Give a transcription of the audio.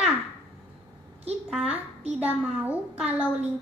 Kita tidak mau kalau